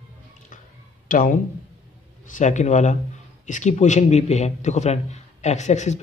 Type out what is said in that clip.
Town second वाला, इसकी position B पे है। देखो friend, x axis.